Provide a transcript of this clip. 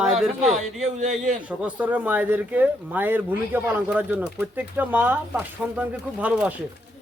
মায়েদেরকে, সকল স্তরের মায়েদেরকে মায়ের ভূমিকা পালন করার জন্য, প্রত্যেকটা মা তার সন্তানকে খুব ভালোবাসে।